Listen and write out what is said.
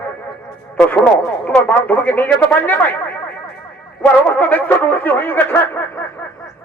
তো শোনো, তোমার বান্ধবীকে নিয়ে যেতে পারলে নাই? তোমার অবস্থা দেখছো তো কি হয়ে গেছে।